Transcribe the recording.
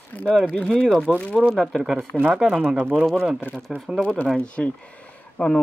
だからビニールがボロボロになってるからって、中のものがボロボロになってるからってそんなことないし、